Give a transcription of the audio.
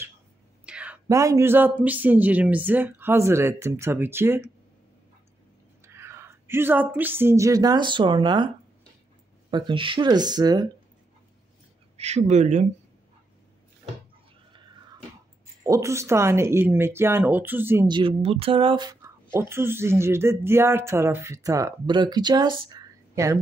Ben 160 zincirimizi hazır ettim tabii ki. 160 zincirden sonra bakın şurası, şu bölüm 30 tane ilmek, yani 30 zincir bu taraf, 30 zincir de diğer tarafta bırakacağız. Yani